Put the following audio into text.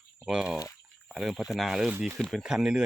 ก็เริ่มพัฒนาเริ่มดีขึ้นเป็นขั้นเรื่อยๆ